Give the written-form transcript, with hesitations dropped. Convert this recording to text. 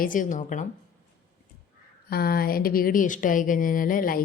ചെയ്ത് നോക്കണം. എന്റെ വീഡിയോ ഇഷ്ടമായി കഴിഞ്ഞാൽ ലൈക്ക്.